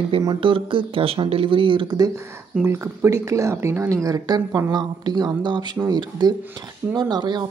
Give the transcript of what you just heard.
பேமெண்ட்டும் இருக்குது, cash on டெலிவரியும் இருக்குது. உங்களுக்கு பிடிக்கல அப்படின்னா நீங்கள் ரிட்டர்ன் பண்ணலாம் அப்படிங்கிற அந்த ஆப்ஷனும் இருக்குது. இன்னும் நிறையா.